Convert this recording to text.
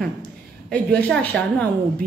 Ẹ jọ̀ọ́, ẹ ṣàṣàánú àwọn òbí.